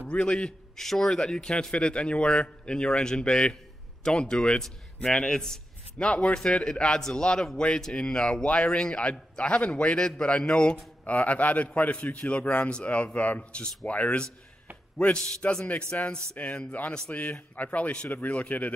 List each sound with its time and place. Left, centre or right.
0.1 s a man's voice: centre
15.9 s a man's voice: left